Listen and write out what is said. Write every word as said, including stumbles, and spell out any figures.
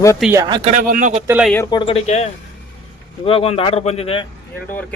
ಇವತ್ತು ಯಾವ ಕಡೆ ಬಂದೋ ಗೊತ್ತಿಲ್ಲ ಏರ್ಪೋರ್ಟ್ ಕಡೆಗೆ. ಇವಾಗ ಒಂದು ಆರ್ಡ್ರ್ ಬಂದಿದೆ, ಎರಡೂವರೆ.